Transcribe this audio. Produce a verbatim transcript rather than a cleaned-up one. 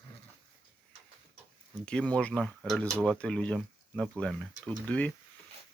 Які можна реалізувати людям на плем'я. Тут дві.